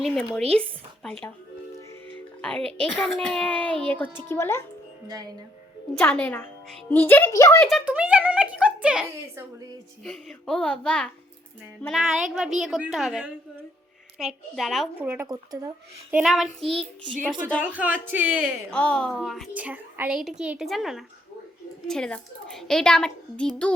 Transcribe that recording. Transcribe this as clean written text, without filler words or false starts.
Memories পাল্টাও। আর এখানে ইয়ে করছে, কি বলে? জানি না। জানে না, নিজের বিয়ে হয়েছে, তুমি জানো না কি করছে? ভুলে গেছি, ভুলে গেছি। ও বাবা, মানে আরেকবার বিয়ে করতে হবে। এক দাঁড়াও, পুরোটা করতে দাও। এ না আমার কি কষ্ট। জল খাওয়াচ্ছে। ও আচ্ছা, আর এইটা কি? এইটা জানো না? ছেড়ে দাও। এইটা আমার দিদু।